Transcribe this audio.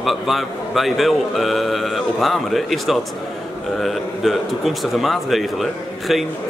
Waar wij wel op hameren is dat de toekomstige maatregelen geen